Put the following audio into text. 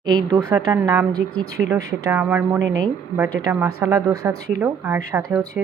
এই দোসাটার নাম যে কি ছিল সেটা আমার মনে নেই, বাট এটা মাসালা দোসা ছিল। আর সাথে হচ্ছে